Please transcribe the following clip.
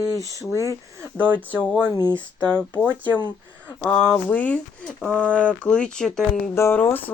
Прийшли до цього міста. Потім ви кличете дорослих.